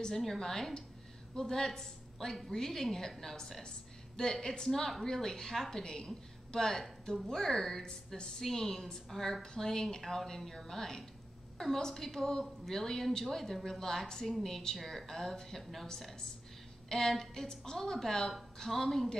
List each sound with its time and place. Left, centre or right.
0.1 s a woman's voice: centre
16.9 s a woman's voice: centre